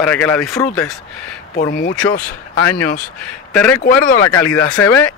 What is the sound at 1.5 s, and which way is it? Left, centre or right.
Speech, left.